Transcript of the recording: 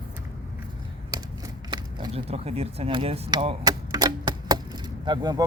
Także trochę wiercenia jest. No, tak głęboko.